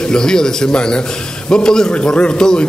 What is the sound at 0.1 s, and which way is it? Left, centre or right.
A man's voice, centre.